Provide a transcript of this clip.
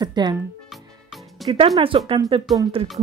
Sedang. Kita masukkan tepung terigu.